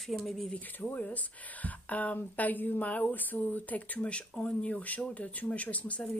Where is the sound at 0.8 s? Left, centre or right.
Left.